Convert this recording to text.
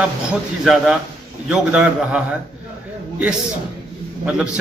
बहुत ही ज़्यादा योगदान रहा है इस मतलब।